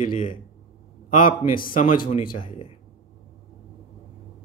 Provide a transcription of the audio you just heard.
लिए आप में समझ होनी चाहिए।